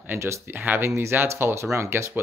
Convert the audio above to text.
And just having these ads follow us around, guess what?